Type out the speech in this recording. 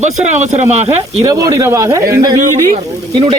அவசர அவசரமாக இரவோடு இரவாக இந்த வீதி.